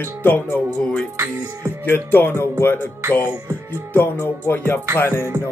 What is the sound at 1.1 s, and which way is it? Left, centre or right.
Music, right.